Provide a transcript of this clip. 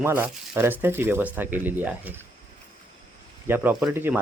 तुम्हाला रस्त्याची व्यवस्था केलेली आहे. या प्रॉपर्टीची.